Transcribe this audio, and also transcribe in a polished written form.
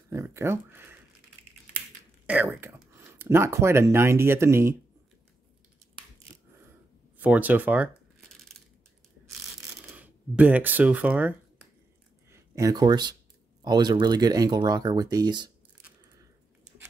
There we go. There we go. Not quite a 90 at the knee. Forward so far. Back so far. And of course, always a really good ankle rocker with these.